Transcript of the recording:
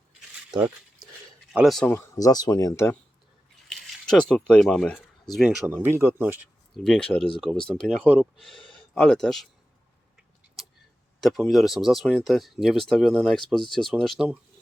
Tak? Ale są zasłonięte. Przez to tutaj mamy zwiększoną wilgotność, większe ryzyko wystąpienia chorób, ale też te pomidory są zasłonięte, nie wystawione na ekspozycję słoneczną.